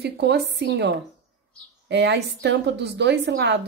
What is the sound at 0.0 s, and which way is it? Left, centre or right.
A woman's voice, right.